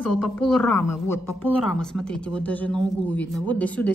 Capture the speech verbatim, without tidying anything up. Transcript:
По пол рамы, вот, по пол рамы, смотрите, вот даже на углу видно. Вот до сюда.